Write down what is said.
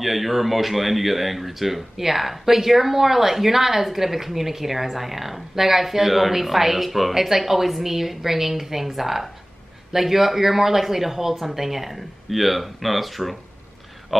Yeah, you're emotional and you get angry too. Yeah, but you're more like, you're not as good of a communicator as I am. Like, I feel like when we fight, it's like always me bringing things up. Like, you're more likely to hold something in. Yeah, no, that's true.